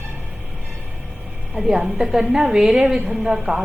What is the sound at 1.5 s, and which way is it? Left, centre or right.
A woman's voice, centre.